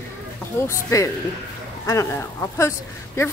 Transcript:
A whole spoon. I don't know. I'll post, if you ever